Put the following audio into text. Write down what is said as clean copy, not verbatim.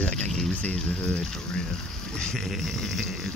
I can't even say it's a hood for real.